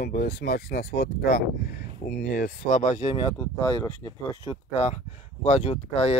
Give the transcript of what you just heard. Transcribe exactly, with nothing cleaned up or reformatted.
Bo jest smaczna, słodka. U mnie jest słaba ziemia tutaj, rośnie prościutka, gładziutka jest.